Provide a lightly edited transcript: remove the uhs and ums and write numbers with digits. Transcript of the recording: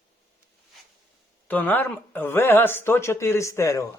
Тонарм Vega 104 Stereo.